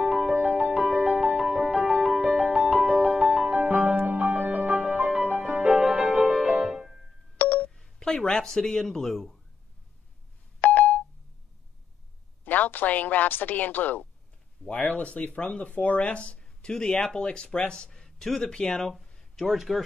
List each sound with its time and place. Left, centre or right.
0.3 s music: right
3.4 s music: right; by 7.1 s centre
7.3 s telephone dialing: left
7.7 s speech: centre
10.6 s telephone dialing: left
12.4 s speech: left; by 18.8 s centre
19.0 s a sound: centre
19.4 s speech: centre